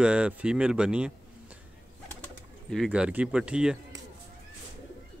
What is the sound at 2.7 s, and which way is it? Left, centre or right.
Speech, centre.